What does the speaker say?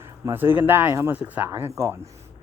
มาซื้อกันได้ครับมาศึกษากันก่อน